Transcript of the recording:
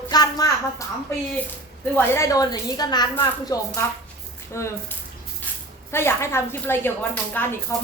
กั้นมากมา3 ปีถึงกว่าจะได้โดนอย่างนี้ก็นานมากผู้ชมครับ เออ ถ้าอยากให้ทำคลิปอะไรเกี่ยวกับวันสงกรานต์อีกคอม